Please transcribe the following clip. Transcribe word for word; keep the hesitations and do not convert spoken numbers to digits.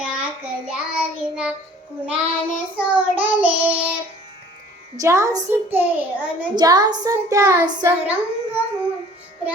टाकल्या विना कुणान सोडले. जास तिथे अनंत जास त्यास. रंग होऊन.